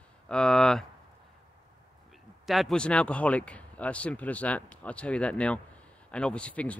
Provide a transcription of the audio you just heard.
Dad was an alcoholic, simple as that. I tell you that now. And obviously things